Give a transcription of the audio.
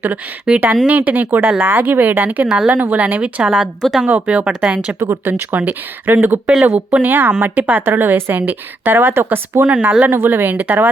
వీటన్నింటినీ కూడా లాగి వేయడానికి నల్ల నువ్వులు అనేవి చాలా అద్భుతంగా ఉపయోగపడతాయని చెప్పి గుర్తుంచుకోండి. 2 గుప్పెళ్ళ ఉప్పుని ఆ మట్టి పాత్రలో వేసేయండి. తర్వాత ఒక స్పూను నల్ల నువ్వులు వేయండి. తర్వాత